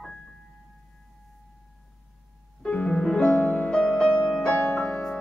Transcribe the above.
(no speech)